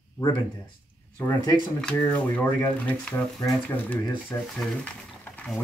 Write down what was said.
Ribbon test. So we're going to take some material. We've already got it mixed up. Grant's going to do his set too. And